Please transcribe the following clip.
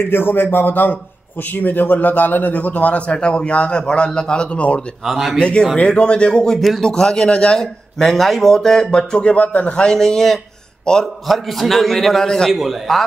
देखो मैं एक बात बताऊं, खुशी में देखो अल्लाह ताला ने देखो तुम्हारा सेटअप अब यहाँ का बड़ा, अल्लाह ताला तुम्हें और दे, लेकिन रेटों में देखो कोई दिल दुखा के ना जाए। महंगाई बहुत है, बच्चों के पास तनख्वाहें नहीं है और हर किसी को ईद मनाने का।